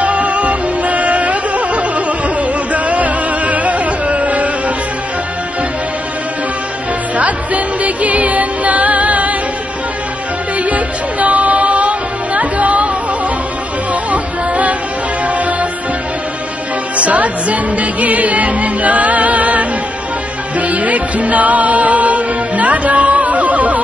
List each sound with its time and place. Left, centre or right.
0.0 s music: right
7.2 s music: right
10.6 s music: right
14.1 s music: right
16.9 s music: right